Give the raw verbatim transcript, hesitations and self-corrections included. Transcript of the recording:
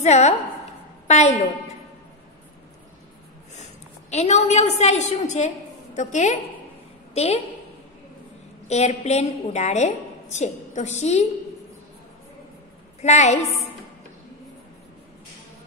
A pilot. એનો વ્યવસાય શું છે? તો કે તે એરપ્લેન ઉડાડે છે. તો શી ફ્લાઇસ.